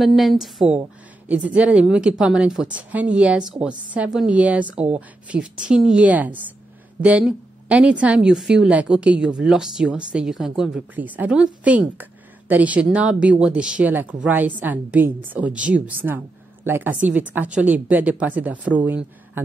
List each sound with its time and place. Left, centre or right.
0.0 s a woman's voice: centre